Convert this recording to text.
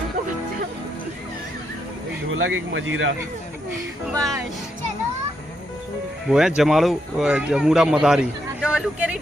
एक ढोलक एक मजीरा। वो है जमाड़ू जमूरा मदारी। डोलू।